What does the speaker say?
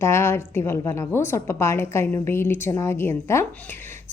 ಇರ್ತೀವಲ್ವ ನಾವು, ಸ್ವಲ್ಪ ಬಾಳೆಕಾಯಿನೂ ಬೇಯಲಿ ಚೆನ್ನಾಗಿ ಅಂತ.